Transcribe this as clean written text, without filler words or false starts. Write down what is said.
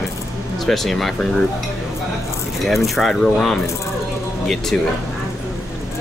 Especially in my friend group. If you haven't tried real ramen, get to it.